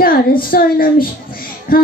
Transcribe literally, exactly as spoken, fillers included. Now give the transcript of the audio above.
Çaresiz oynamış.